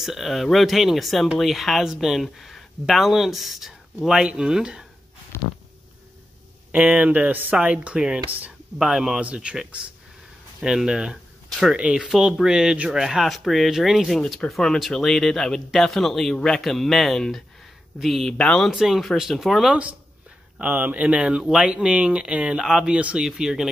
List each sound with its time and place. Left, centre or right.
0.0 s speech: centre
4.2 s speech: centre
5.3 s a sound: left
6.7 s speech: right
8.8 s speech: centre
10.6 s speech: centre
12.4 s speech: centre
14.1 s speech: centre
18.4 s speech: centre
18.7 s speech: centre
19.7 s speech: right
22.6 s speech: centre
22.9 s speech: right
23.2 s speech: centre